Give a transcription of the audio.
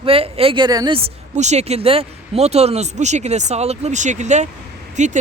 Ve EGR'niz bu şekilde, motorunuz bu şekilde sağlıklı bir şekilde filtre.